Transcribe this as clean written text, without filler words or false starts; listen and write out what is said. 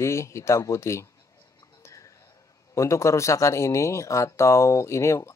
Hitam putih. Untuk kerusakan ini atau ini.